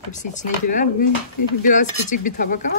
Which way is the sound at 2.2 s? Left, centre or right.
Left.